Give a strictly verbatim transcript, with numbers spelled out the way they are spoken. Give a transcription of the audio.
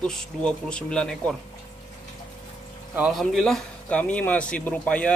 dua puluh sembilan ekor. Alhamdulillah kami masih berupaya.